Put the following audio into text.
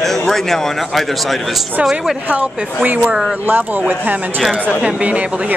Right now on either side of his torso. So it would help if we were level with him in terms of him being able to hear.